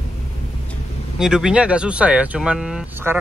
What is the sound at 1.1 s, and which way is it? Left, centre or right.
Speech, centre.